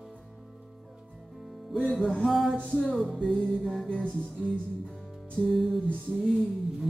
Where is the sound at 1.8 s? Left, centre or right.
Centre.